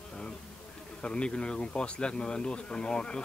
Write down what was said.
Feronikën nuk e kum pas lehtë me vendos për me ardhë këtu.